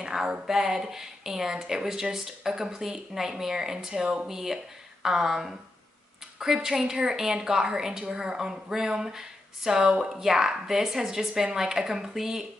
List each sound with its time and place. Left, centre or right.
0.0 s speech: centre